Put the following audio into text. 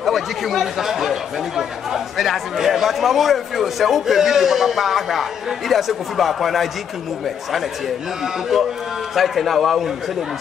Ɛwɔ GQ Movies. Yeah, m'ani gye ho. Ɛda ase. Yeah, but ma mo werɛ mfi o sɛ wopɛ video papapa ahwɛ a, either sɛ Kofi Baako anaa GQ Movement, saa na ɛteɛ. Movie wokɔ site no a wahu sɛdeɛ.